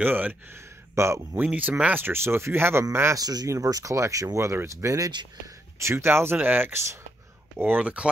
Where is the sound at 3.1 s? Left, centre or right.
Right.